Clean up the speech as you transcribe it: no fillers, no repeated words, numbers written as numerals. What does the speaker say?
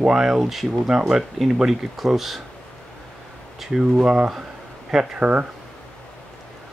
Wild. She will not let anybody get close to pet her.